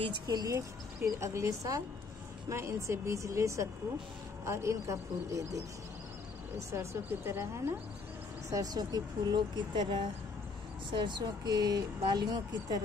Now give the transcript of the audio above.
बीज के लिए फिर अगले साल मैं इनसे बीज ले सकूं। और इनका फूल ये देखिए, ये सरसों की तरह है ना, सरसों के फूलों की तरह, सरसों के बालियों की तरह।